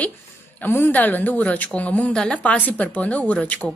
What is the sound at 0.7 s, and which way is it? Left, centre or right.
Speech, left.